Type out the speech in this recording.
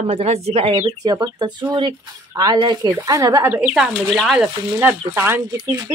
ما تغذي بقى يا بنتي يا بطه طيورك على كده. أنا بقى بقيت اعمل العلف المنبت عندي في البيت.